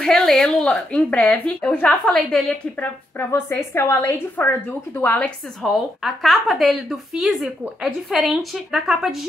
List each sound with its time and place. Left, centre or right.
0.0 s speech: centre; by 2.0 s left
2.1 s a woman's voice: centre
3.2 s a woman's voice: left
5.6 s a woman's voice: centre